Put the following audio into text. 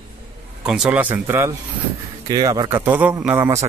Consola central que abarca todo, nada más.